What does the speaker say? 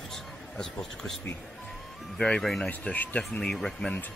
As opposed to crispy. Very, very nice dish. Definitely recommend.